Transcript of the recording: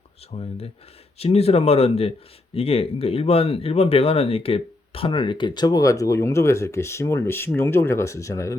상황인데 seamless란 말은 이제 이게 그러니까 일반 배관은 이렇게 판을 이렇게 접어가지고 용접해서 이렇게 심 용접을 해가 쓰잖아요.